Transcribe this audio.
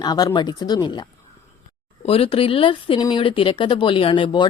അവർ മടിച്ചതുമില്ല. ഒരു ത്രില്ലർ സിനിമയുടെ തിരക്കഥ പോലെയാണ്.